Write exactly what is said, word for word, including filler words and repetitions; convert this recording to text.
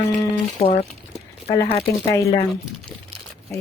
Pork, kalahating thigh lang.